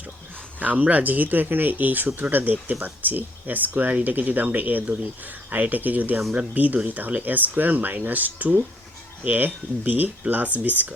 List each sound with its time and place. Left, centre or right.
0.6 s speech: right